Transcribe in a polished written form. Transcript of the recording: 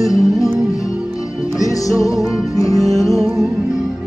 With this old piano.